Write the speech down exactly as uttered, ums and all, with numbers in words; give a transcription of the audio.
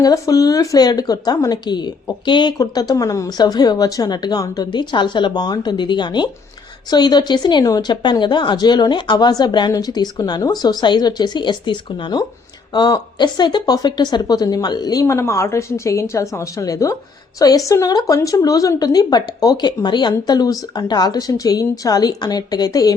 కదా full flared kurta మనకి ఒకే కుర్తాతో మనం సర్వైవ్ అవ్వచ్చు అన్నట్టుగా ఉంటుంది. చాలా చాలా బాగుంటుంది ఇది కానీ. సో ఇది వచ్చేసి నేను చెప్పాను కదా, అజియోలోనే అవాజా బ్రాండ్ నుంచి తీసుకున్నాను. సో సైజ్ వచ్చేసి ఎస్ తీసుకున్నాను. ఎస్ అయితే పర్ఫెక్ట్ సరిపోతుంది, మళ్ళీ మనం ఆల్టరేషన్ చేయించాల్సిన అవసరం లేదు. సో ఎస్ ఉన్నా కూడా కొంచెం లూజ్ ఉంటుంది, బట్ ఓకే, మరీ అంత లూజ్ అంటే ఆల్టరేషన్ చేయించాలి అనేట్టుగా అయితే ఏం.